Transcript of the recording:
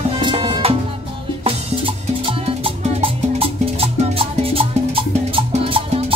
(no speech)